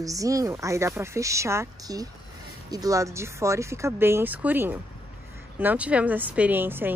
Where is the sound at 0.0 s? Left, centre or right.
Centre.